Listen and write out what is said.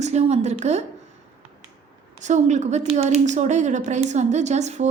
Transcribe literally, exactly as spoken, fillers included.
வந்திருக்கு. ஸோ உங்களுக்கு வித் இயரிங்ஸோட இதோட ப்ரைஸ் வந்து ஜஸ்ட் ஃபோர்.